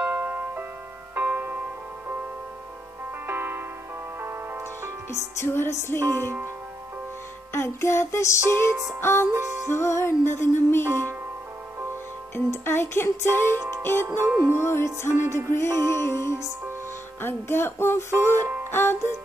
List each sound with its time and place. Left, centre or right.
0.0 s music: right
3.3 s music: right
5.4 s music: left
5.9 s speech: right
7.5 s music: left
10.9 s speech: right
12.4 s music: left
18.1 s speech: right
18.7 s music: left